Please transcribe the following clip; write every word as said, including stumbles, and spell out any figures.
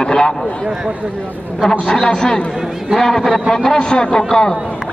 ଥିଲା। ଏବଂ ଶିଲା ସିଂ, ଏହା ଭିତରେ ପନ୍ଦରଶହ ଟଙ୍କା।